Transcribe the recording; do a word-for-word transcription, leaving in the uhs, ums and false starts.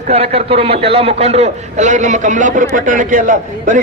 ಕಾರ್ಯಕರ್ತರು ಮತ್ತೆಲ್ಲ ಮುಖಂಡರು ಎಲ್ಲ ನಮ್ಮ ಕಮಲಾಪುರ ಪಟ್ಟಣಕ್ಕೆ ಎಲ್ಲ ಬನ್ನಿ.